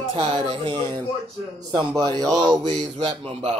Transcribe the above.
Tired of hearing somebody always rapping about.